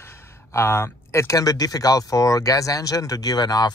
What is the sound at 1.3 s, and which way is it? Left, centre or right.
Speech, left.